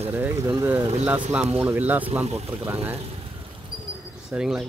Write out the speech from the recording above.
நகர். இது வந்து வில்லாஸ்லாம் 3 வில்லாஸ்லாம் போட்டிருக்கிறாங்க. சரிங்களா?